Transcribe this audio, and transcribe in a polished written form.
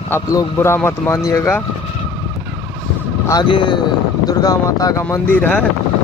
आप लोग बुरा मत मानिएगा। आगे दुर्गा माता का मंदिर है।